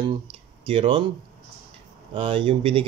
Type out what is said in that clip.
Kiron. Yung binigay